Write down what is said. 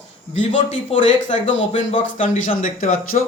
Vivo T4X একদম open box condition দেখতে পাচ্ছ।